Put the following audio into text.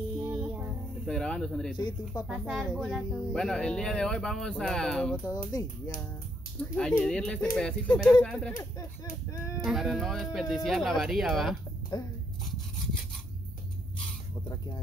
Está grabando, Sandrita. Sí, tu papá. Pasar bola todo el Bueno, el día de hoy vamos a todo el día. Añadirle este pedacito, mira, Sandra, para no desperdiciar la varilla, ¿va? Otra que.